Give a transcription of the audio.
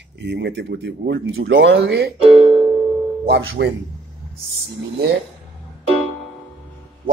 E mwen te pote pou ou, m di w lè w an re, w ap jwenn si minè.